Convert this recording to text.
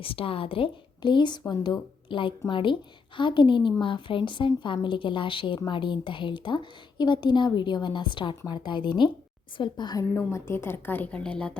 ಇಷ್ಟ ಆದರೆ ಪ್ಲೀಸ್ ಒಂದು ಲೈಕ್ ಮಾಡಿ, ಹಾಗೆಯೇ ನಿಮ್ಮ ಫ್ರೆಂಡ್ಸ್ ಆ್ಯಂಡ್ ಫ್ಯಾಮಿಲಿಗೆಲ್ಲ ಶೇರ್ ಮಾಡಿ ಅಂತ ಹೇಳ್ತಾ ಇವತ್ತಿನ ವಿಡಿಯೋವನ್ನು ಸ್ಟಾರ್ಟ್ ಮಾಡ್ತಾ ಇದ್ದೀನಿ. ಸ್ವಲ್ಪ ಹಣ್ಣು ಮತ್ತು ತರಕಾರಿಗಳನ್ನೆಲ್ಲ.